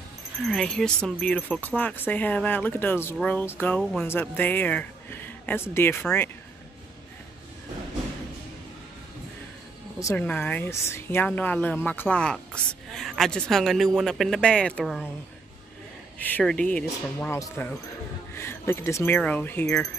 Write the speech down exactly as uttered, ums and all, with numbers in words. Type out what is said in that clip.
All right, here's some beautiful clocks they have out. Look at those rose gold ones up there. That's different. Those are nice. Y'all know I love my clocks. I just hung a new one up in the bathroom. Sure did. It's from Ross though. Look at this mirror over here.